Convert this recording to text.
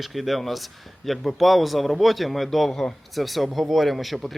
Трішки йде у нас якби пауза в роботі. Ми довго це все обговорюємо, що потрібно.